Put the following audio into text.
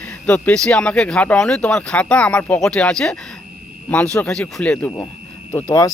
তো পেশি আমাকে ঘাটাওনি, তোমার খাতা আমার পকেটে আছে, মানুষের কাছে খুলে দেবো। তো।